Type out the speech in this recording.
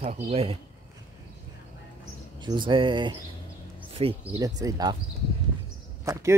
Essa rua é José Ferreira, sei lá. Aqui.